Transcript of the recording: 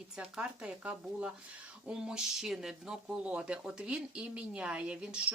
І ця карта, яка була у мужчини, дно колоди. От він і міняє, він.